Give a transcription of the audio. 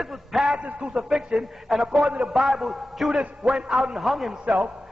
Was past his crucifixion, and according to the Bible, Judas went out and hung himself.